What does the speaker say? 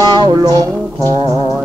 ฝ้าหลงคอย